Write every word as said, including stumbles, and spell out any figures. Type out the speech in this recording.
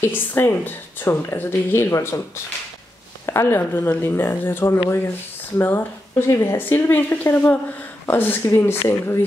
Ekstremt tungt. Altså, det er helt voldsomt. Jeg har aldrig oplevet noget lignende. Altså, jeg tror, min ryg er smadret. Nu skal vi have sildebensbaguetter på, og så skal vi ind i seng, for vi